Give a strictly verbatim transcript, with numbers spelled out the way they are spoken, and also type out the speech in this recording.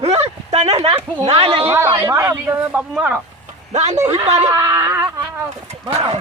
તને ના ના નહીં પાડી. મારો મારો બાપુ, મારો. ના નહીં પાડી. મારો.